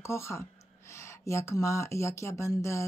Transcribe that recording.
Kocha, jak ja będę